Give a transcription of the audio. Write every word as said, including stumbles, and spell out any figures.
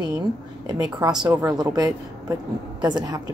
It may cross over a little bit, but doesn't have to.